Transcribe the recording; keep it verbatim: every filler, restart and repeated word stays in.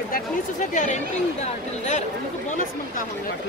That means to say they are entering the till there. उनको bonus मिलता होगा.